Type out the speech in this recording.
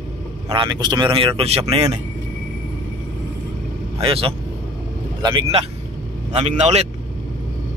Maraming customer ang aircon shop na yun eh. Ayos oh. Lamig na. Lamig na ulit.